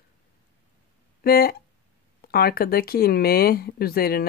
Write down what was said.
Ve arkadaki ilmeği üzerine.